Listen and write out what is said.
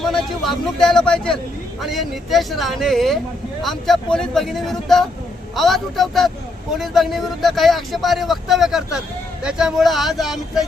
सन्मानाची वागणूक द्यायला पाहिजे. आणि हे नितेश राणे हे आमच्या पोलीस भगिनीविरुद्ध आवाज उठवतात, पोलीस भगिनीविरुद्ध काही आक्षेपार्ह वक्तव्य करतात. त्याच्यामुळे आज आमचं.